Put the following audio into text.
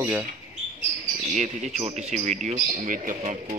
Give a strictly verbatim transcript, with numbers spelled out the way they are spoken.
हो गया। तो ये थी जी छोटी सी वीडियो, उम्मीद करता हूँ आपको।